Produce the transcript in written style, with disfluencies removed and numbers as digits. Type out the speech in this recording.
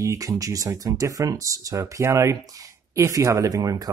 You can choose something different, so a piano. If you have a living room